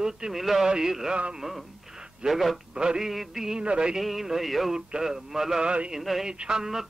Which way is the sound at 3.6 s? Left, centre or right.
Right.